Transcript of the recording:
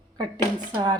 ಕಟ್ಟಿನ ಸಾರು.